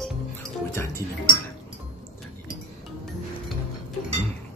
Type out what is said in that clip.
โอ้ยจานที่หนึ่งมาแล้ว จานที่หนึ่ง